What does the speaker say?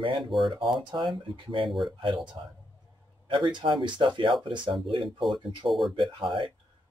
Command word on time and command word idle time. Every time we stuff the output assembly and pull a control word bit high,